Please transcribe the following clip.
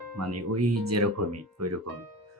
মানে ওই যেরকমই ওই রকমই।